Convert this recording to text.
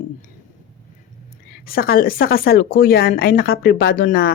Sa kasalukuyan ay nakapribado na.